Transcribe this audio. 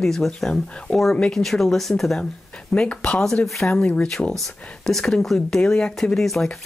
With them, or making sure to listen to them. Make positive family rituals. This could include daily activities like